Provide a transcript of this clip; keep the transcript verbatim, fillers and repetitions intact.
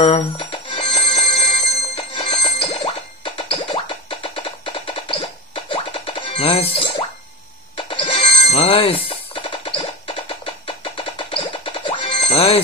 Nice. Nice. Nice.